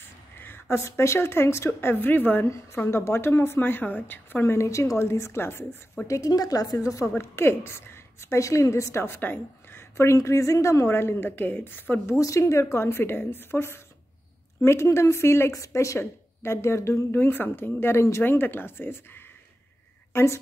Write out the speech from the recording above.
A special thanks to everyone from the bottom of my heart for managing all these classes, for taking the classes of our kids, especially in this tough time, for increasing the morale in the kids, for boosting their confidence, for making them feel like special that they are doing something, they are enjoying the classes. And